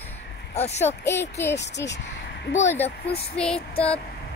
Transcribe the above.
A sok ékést is, boldog húsvétot!